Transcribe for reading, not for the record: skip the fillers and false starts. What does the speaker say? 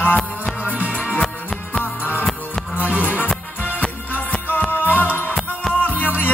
อย่าเลย อย่าลืมป้าตาตรงไร เป็นกสิกรมางอนเงียบเรี